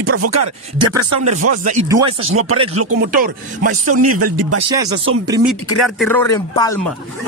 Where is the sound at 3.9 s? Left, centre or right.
Right.